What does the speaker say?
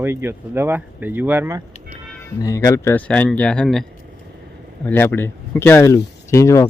હોઈ ગયો તો દવા બે જુવારમાં ને કલ્પેશ આઈને ગયા છે ને, એટલે આપણે શું કહેવાય, ઝીંઝવો.